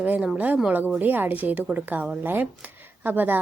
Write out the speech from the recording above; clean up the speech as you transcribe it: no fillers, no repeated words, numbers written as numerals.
നമ്മൾ മുളക് പൊടി ആഡ് ചെയ്ത് കൊടുക്കാവുള്ളേ. അപ്പോൾ അത്.